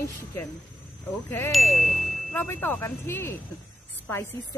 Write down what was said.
Chicken โอเค เราไปต่อกันที่ Spicy.